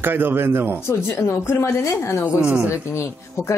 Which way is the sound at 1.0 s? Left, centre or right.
Left.